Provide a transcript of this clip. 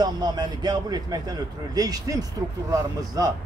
Nizamnaməni qəbul etməkdən ötürü legitim strukturlarımızda.